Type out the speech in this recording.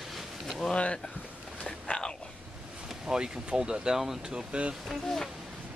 What? Ow. Oh, you can fold that down into a bed? Mm-hmm.